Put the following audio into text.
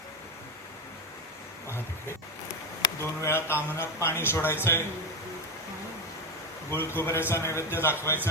दोन वेळा ताम्हणात पाणी सोडायचंय, गुळ खोबऱ्याचा नैवेद्य दाखवायचा.